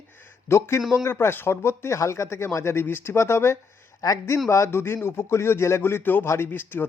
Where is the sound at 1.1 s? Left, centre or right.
Left.